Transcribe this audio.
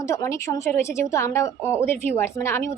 মধ্যে অনেক সমস্যা রয়েছে, যেহেতু আমরা ওদের ভিউয়ার্স, মানে আমি।